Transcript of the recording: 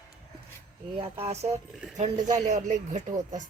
हे आता असं थंड झाल्यावर लई घट होत असतं.